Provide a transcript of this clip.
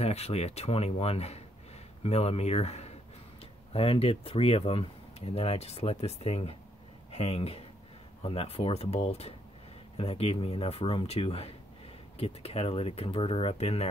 Actually a 21 millimeter. I undid three of them, and then I just let this thing hang on that fourth bolt, and that gave me enough room to get the catalytic converter up in there.